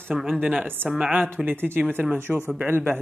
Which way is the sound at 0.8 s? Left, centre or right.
Right.